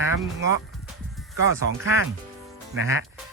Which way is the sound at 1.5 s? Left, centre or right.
Left.